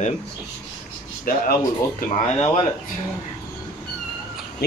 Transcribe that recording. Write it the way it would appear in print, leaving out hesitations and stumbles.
تمام. ده أول قط معانا ولد.